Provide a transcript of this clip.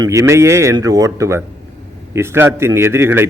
இமையே என்று ஓட்டுவர். இஸ்லாத்தின் எதிரிகளை.